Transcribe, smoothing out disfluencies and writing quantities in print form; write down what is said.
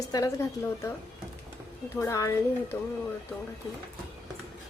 असतानाच घातलं होतं, थोडं आळणी होतं म्हणून वरतून घातलं.